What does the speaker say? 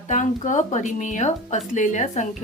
घातांक परिमेय असलेल्या संख्या.